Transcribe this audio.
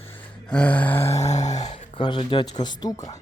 Каже дядько, стука.